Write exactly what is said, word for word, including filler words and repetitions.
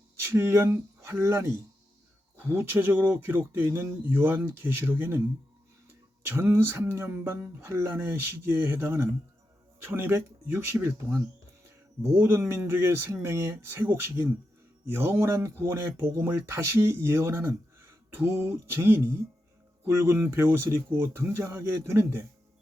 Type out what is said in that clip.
칠 년 환란이 구체적으로 기록되어 있는 요한계시록에는 전 삼 년 반 환란의 시기에 해당하는 천이백육십 일 동안 모든 민족의 생명의 새 곡식인 영원한 구원의 복음을 다시 예언하는 두 증인이 굵은 베옷을 입고 등장하게 되는데,